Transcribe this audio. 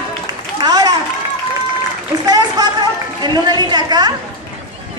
Ahora, ustedes cuatro en una línea acá.